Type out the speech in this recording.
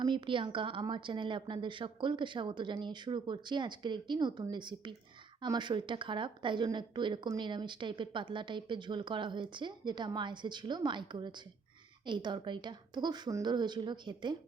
আমি প্রিয়াঙ্কা, আমার চ্যানেলে আপনাদের সকলকে স্বাগত জানিয়ে শুরু করছি আজকের একটি নতুন রেসিপি। আমার শরীরটা খারাপ, তাই জন্য একটু এরকম নিরামিষ টাইপের পাতলা টাইপের ঝোল করা হয়েছে, যেটা মা এসেছিলো, মাই করেছে এই তরকারিটা। তো খুব সুন্দর হয়েছিল খেতে।